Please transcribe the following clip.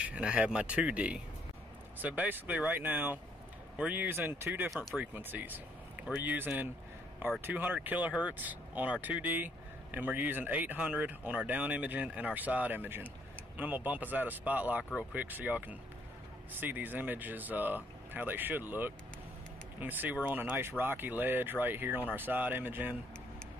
And I have my 2D. So basically right now, we're using two different frequencies. We're using our 200 kilohertz on our 2D, and we're using 800 on our down imaging and our side imaging. And I'm gonna bump us out of spot lock real quick so y'all can see these images, how they should look. You can see we're on a nice rocky ledge right here on our side imaging.